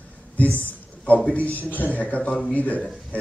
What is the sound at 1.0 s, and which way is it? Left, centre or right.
A man's voice, left.